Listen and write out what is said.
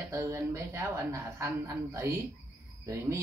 Tư, anh Bé Sáu, anh Hà Thanh, anh Tỷ, rồi mấy.